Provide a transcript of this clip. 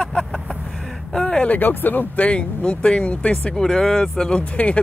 Ah, é legal que você não tem segurança, não tem.